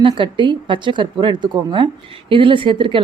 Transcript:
கட்டி பச்சை கற்பூரம் எடுத்துக்கோங்க. இதில் சேர்த்துருக்க.